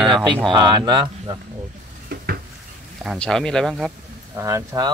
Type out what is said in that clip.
หอม ปิ้งถ่านนะ อาหารเช้ามีอะไรบ้างครับ อาหารเช้า